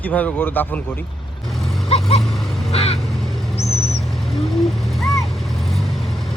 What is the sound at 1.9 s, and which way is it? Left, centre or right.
Vehicle, left.